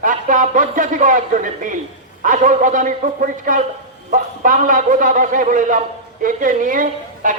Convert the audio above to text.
একটা বজ্জাতি করার জন্য বিল। আসল কথা আমি খুব পরিষ্কার বাংলা গোদা ভাষায় বলে দিলাম, একে নিয়ে।